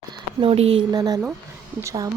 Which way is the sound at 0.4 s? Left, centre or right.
Right.